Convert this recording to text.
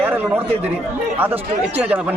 ಯಾರೆಲ್ಲ ನೋಡ್ತಾ ಇದ್ದೀರಿ, ಆದಷ್ಟು ಹೆಚ್ಚಿನ ಜನ ಬನ್ನಿ.